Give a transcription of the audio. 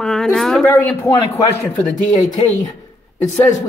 This is a very important question for the DAT. It says